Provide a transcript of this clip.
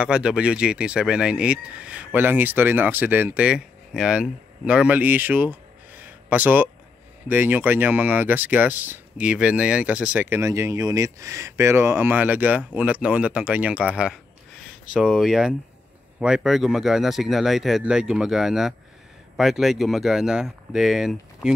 WG18798. Walang history ng aksidente. Yan. Normal issue. Paso. Then yung kanyang mga gasgas, given na yan kasi second hand yung unit. Pero ang mahalaga, unat na unat ang kanyang kaha. So yan. Wiper gumagana, signal light, headlight gumagana, park light gumagana. Then yung